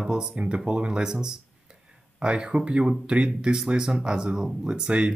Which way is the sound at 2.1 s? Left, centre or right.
Right.